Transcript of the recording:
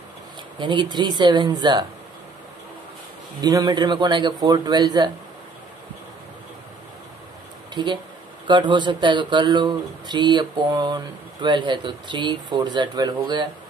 यानी कि 3 7 ज़ा, डिनोमिनेटर में कौन आएगा, 4 12 ज़ा, ठीक है। कट हो सकता है तो कर लो, 3/12 है तो 3 4 ज़ा 12 हो गया।